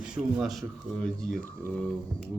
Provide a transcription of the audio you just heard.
Що в наших діях ви